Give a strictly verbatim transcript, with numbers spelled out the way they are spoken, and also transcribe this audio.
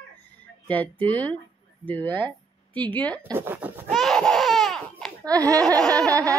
Satu, dua, tiga.